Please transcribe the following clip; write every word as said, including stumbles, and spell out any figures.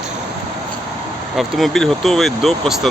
Автомобіль готовий до постановки.